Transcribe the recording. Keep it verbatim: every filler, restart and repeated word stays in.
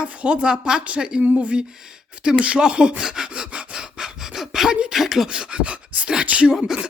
Wchodzę, patrzę i mówi w tym szlochu: Pani Teklo, straciłam.